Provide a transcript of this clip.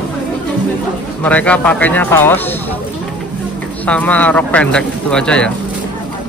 Mereka pakainya kaos sama rok pendek itu aja ya.